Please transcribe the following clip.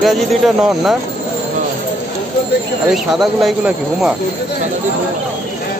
সিরাজি দুইটা নন না? আর এই সাদাগুলা এগুলা কি হুমা?